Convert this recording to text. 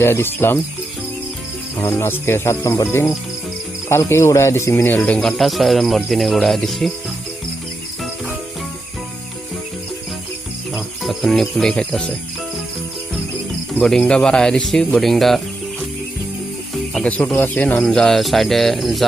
দিছিলাম। এখন আজকে 7 নম্বর দিন, কালকেই উড়াই দিছি মিনি ওয়েল্ডিং কাঠটা, 6 নম্বর দিনে উড়াই দিছি। এখন নিপুলে খাইতেছে। বোর্ডিংটা বাড়াই দিছি, বোর্ডিংটা আগে ছোট আছে, নন যা সাইডে।